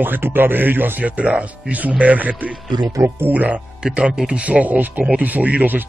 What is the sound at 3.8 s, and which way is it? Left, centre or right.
Speech, centre.